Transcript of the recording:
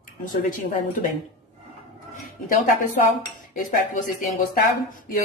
Um sorvetinho vai muito bem. Então tá, pessoal, eu espero que vocês tenham gostado. E eu